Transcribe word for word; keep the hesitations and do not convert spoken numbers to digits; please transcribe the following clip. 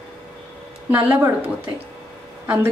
నల్లబడిపోతాయి. అందుకే.